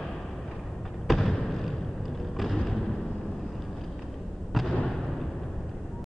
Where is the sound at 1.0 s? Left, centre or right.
Centre.